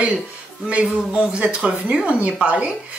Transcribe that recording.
Mais vous, bon, vous êtes revenus, on n'y est pas allé.